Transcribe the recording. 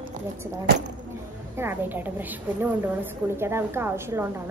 വെച്ചതാണ്. ഞാൻ ആദ്യമായിട്ടായിട്ട് brush pen കൊണ്ടുപോകണം സ്കൂളിലേക്ക്. അത് അവൾക്ക് ആവശ്യമുള്ളതുകൊണ്ടാണ്.